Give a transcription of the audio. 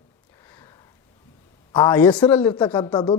ಆ ಹೆಸರಲ್ಲಿರ್ತಕ್ಕಂಥದ್ದು.